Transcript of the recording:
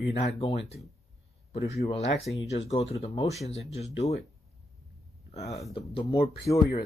You're not going to. But if you relax and you just go through the motions and just do it, the more pure your